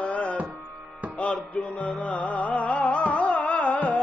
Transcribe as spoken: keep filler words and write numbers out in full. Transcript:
ಅರ್ಜುನನ.